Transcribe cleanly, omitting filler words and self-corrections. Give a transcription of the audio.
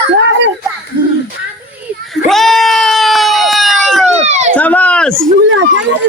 সাবাস।